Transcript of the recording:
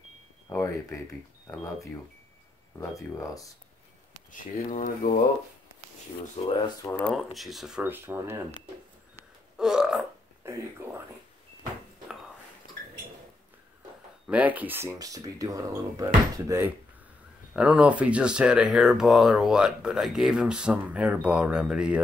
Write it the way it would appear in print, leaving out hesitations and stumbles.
How are you, baby? I love you. I love you, Els. She didn't want to go out. She was the last one out, and she's the first one in. Ugh. There you go, honey. Mackie seems to be doing a little better today. I don't know if he just had a hairball or what, but I gave him some hairball remedy.